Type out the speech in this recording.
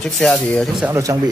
Chiếc xe thì chiếc xe cũng được trang bị.